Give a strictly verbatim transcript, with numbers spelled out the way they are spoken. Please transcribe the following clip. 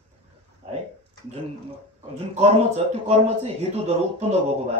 है, जुन जुन कर्म छ त्यो कर्म चाहिँ हेतुद्वारा उत्पन्न भएको भए।